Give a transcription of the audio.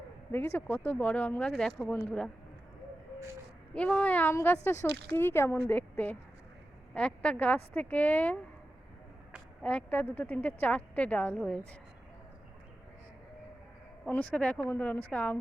দেখেছো কত বড় আম গাছ? দেখো বন্ধুরা, এমা আম গাছটা সত্যিই কেমন দেখতে। একটা গাছ থেকে একটা, দুটো, তিনটে, চারটে ডাল হয়েছে। অনুষ্কা দেখো বন্ধুরা, অনুষ্কা আম।